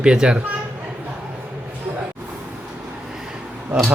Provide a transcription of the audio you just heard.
Acar.